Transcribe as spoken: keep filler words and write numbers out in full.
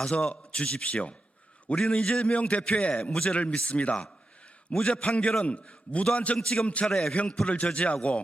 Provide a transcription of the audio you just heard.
나서 주십시오. 우리는 이재명 대표의 무죄를 믿습니다. 무죄 판결은 무도한 정치검찰의 횡포를 저지하고.